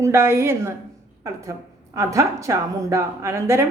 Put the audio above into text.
ഉണ്ടായി എന്ന് അർത്ഥം. അധ ചാമുണ്ട, അനന്തരം.